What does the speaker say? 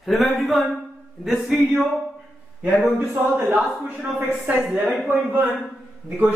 Hello everyone, in this video we are going to solve the last question of exercise 11.1. The question